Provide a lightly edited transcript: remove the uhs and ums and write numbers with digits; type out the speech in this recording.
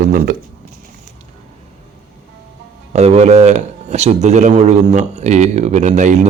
അതുപോലെ ശുദ്ധജലമൊഴുകുന്ന ഈ പിന്നെ നൈൽ.